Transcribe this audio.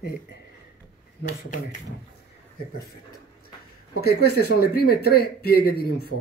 E il nostro panetto è perfetto. Ok, queste sono le prime tre pieghe di rinforzo.